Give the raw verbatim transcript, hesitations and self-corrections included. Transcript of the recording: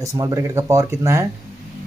Small bracket का power कितना है?